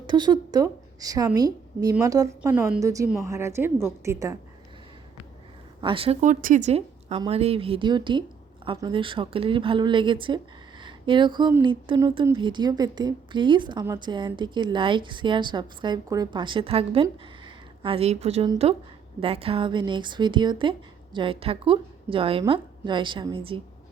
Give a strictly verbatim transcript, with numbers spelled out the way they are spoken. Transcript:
তথ্যসূত্র স্বামী বিমলাত্মানন্দজি মহারাজের বক্তৃতা। আশা করছি যে আমার এই ভিডিওটি আপনাদের সকলেরই ভালো লেগেছে। এরকম নিত্য নতুন ভিডিও পেতে প্লিজ আমার চ্যানেলটিকে like, share, subscribe করে পাশে থাকবেন। আজ এই পর্যন্ত, দেখা হবে নেক্সট ভিডিওতে। জয় ঠাকুর, জয় মা, জয় স্বামীজি।